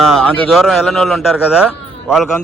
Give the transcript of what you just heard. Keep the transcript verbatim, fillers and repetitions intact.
అంత దూరం వెళ్ళని వాళ్ళు ఉంటారు కదా, వాళ్ళకి.